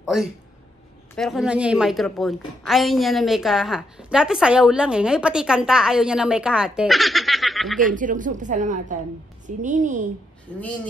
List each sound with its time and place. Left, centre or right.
0.0 s a woman's voice: centre
7.8 s speech: right
10.5 s a woman's voice: centre